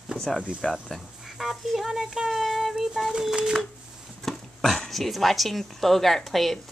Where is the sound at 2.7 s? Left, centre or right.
Centre.